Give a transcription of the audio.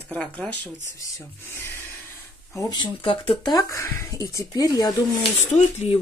Окрашиваться все. В общем, как-то так. И теперь я думаю, стоит ли его.